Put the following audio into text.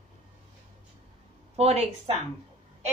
For example,